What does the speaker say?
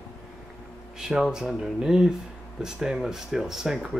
Shelves underneath, the stainless steel sink.